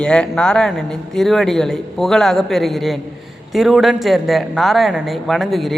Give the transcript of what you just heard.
நாராயணனின் திருவடிகளை புகழாக பெறுகிறேன். திருவுடன் சேர்ந்த நாராயணனை வணங்குகிறேன்.